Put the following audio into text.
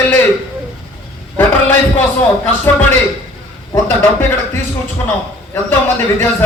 వెళ్ళి better life కోసం కష్టపడి కొంత డబ్బు ఇక్కడ తీసుకొచ్చుకున్నాం. ఎంతో మంది విదేశాలు.